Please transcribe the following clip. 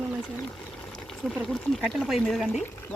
మంచిగా సూపర్ కుడుతుంది కట్టెల పొయ్యి మీద కండి.